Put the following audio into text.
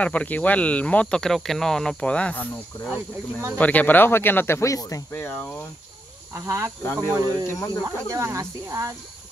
Porque igual moto creo que no podás. Ah, no creo. Porque por eso fue que no te fuiste. Golpea, oh. Ajá, como el timón lo llevan así, ah.